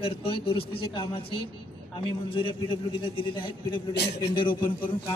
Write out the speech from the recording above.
करतोय. दुरुस्तीचे कामाची आम्ही मंजुऱ्या PWDला दिलेल्या आहेत. PWDने टेंडर ओपन करून काम.